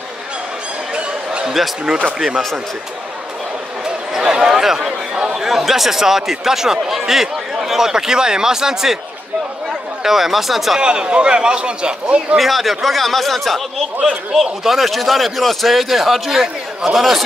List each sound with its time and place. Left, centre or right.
1.4 s basketball bounce: centre
2.1 s speech: centre
3.8 s speech: centre
10.0 s speech: centre
10.8 s a man's voice: right
12.4 s a man's voice: centre